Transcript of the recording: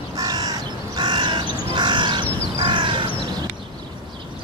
(no speech)